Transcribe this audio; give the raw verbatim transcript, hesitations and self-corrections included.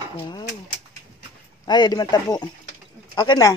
Wow. Ay, di man tabo. Okay na.